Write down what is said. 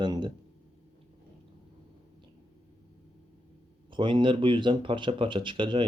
Coinler bu yüzden parça parça çıkacağı.